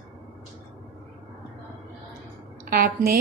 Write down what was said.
आपने।